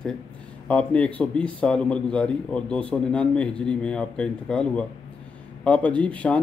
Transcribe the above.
थे। आपने 120 साल उम्र गुजारी और 299 हिजरी में आपका इंतकाल हुआ। आप अजीब शान।